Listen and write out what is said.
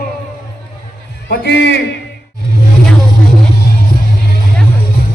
પછી.